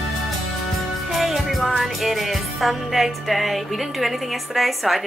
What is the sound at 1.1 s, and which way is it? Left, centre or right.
Music, centre.